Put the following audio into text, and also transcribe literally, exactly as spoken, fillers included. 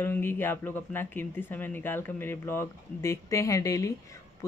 करूँगी कि आप लोग अपना कीमती समय निकाल कर मेरे ब्लॉग देखते हैं डेली।